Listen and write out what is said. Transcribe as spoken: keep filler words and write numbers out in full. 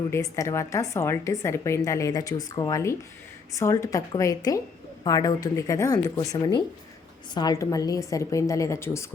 Two days తర్వాత salt సరిపోయిందా లేదా చూసుకోవాలి. సాల్ట్ తక్కువైతే పాడవుతుంది కదా, అందుకోసమని సాల్ట్ మళ్ళీ సరిపోయిందా లేదా చూసుకో.